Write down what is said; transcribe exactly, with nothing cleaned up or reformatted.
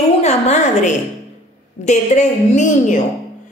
Una madre de tres niños.